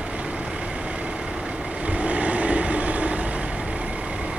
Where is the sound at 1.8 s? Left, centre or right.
Right.